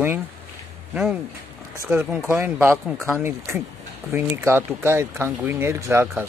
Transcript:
Գույն, նու սկզբունքորեն բակում քանի գույնի կատու կա, այդքան գույն էլ ձագ ա։